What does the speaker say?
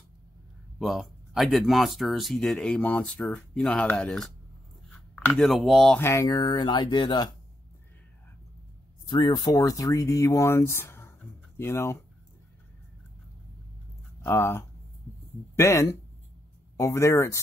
Well, I did monsters. He did a monster. You know how that is. He did a wall hanger, and I did a 3 or 4 3D ones, you know. Ben over there at